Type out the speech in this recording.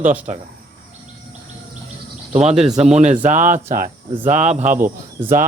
10 টাকা। তোমাদের মনে যা চায়, যা ভাবো, যা।